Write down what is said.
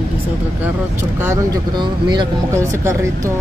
Ese otro carro, chocaron, yo creo. Mira cómo quedó ese carrito.